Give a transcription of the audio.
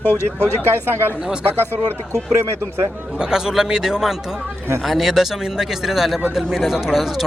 फौजी, फौजी, काय सांगाल? बकासूरवरती खूप प्रेम आहे तुमचं. बकासूरला मी देव मानतो आणि हे दशम हिंद केसरी झाल्याबद्दल मी त्याचा थोडा.